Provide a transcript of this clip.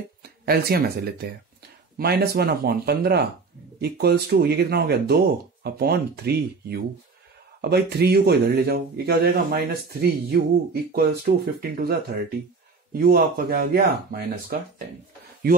LCM ऐसे लेते हैं, -1/15 इक्वल्स टू ये कितना हो गया 2/3u। अब भाई 3u को इधर ले जाओ, ये क्या हो जाएगा -3u equals to 15 2 30, u आपका क्या आ गया माइनस का 10। यू।